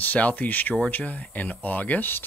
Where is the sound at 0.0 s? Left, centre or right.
Left.